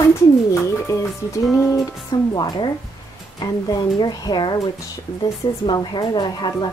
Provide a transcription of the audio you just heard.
Going to need is you do need some water, and then your hair, which this is mohair that I had left.